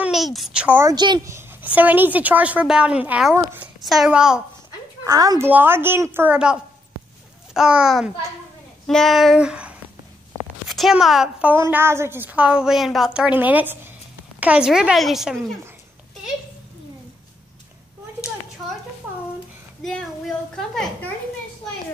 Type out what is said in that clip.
Needs charging, so it needs to charge for about an hour. So while I'm vlogging for about 5 more minutes. No, till my phone dies, which is probably in about 30 minutes, because we're about to do some. We want to go charge the phone, then we'll come back 30 minutes later.